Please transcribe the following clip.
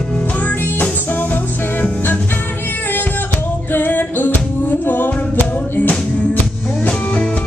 Party in slow motion. I'm out here in the open, ooh, motorboating.